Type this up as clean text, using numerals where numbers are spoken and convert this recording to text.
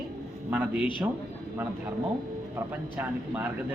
మన దేశం, మన ధర్మం ప్రపంచానికి మార్గదర్శి.